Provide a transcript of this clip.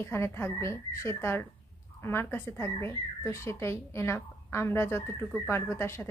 এখানে থাকবে, সে তার মার কাছে থাকবে, তো সেটাই এনাফ। আমরা যতটুকু পারবো তার সাথে।